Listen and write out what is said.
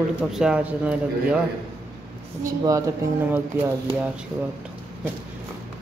कब से आ चलने लग गया। अच्छी बात है, पिंक नमक भी आ गया आज के बाद तो।